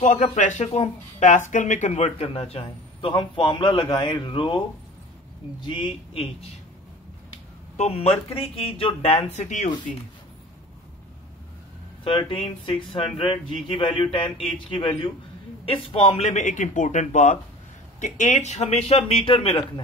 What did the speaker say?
तो अगर प्रेशर को हम पैस्कल में कन्वर्ट करना चाहें तो हम फॉर्मूला लगाएं रो जी एच। तो मरकरी की जो डेंसिटी होती है 13,600, जी की वैल्यू 10, एच की वैल्यू। इस फॉर्मूले में एक इंपॉर्टेंट बात कि एच हमेशा मीटर में रखना है।